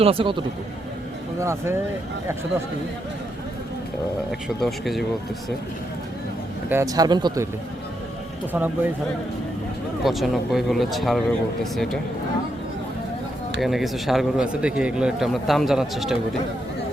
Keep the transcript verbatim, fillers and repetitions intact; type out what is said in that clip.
ওজন আছে কতটুকু? ওজন আছে একশো দশ কেজি। একশো দশ কেজি বলতেছে। এটা ছাড়বেন কত হইলে? পঁচানব্বই। পঁচানব্বই হলে ছাড়বে বলতেছে এটা। এখানে কিছু ষাঁড় গরু আছে, দেখি এগুলো একটু আমরা দাম জানার চেষ্টা করি।